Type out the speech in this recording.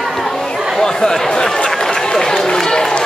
The bowling ball.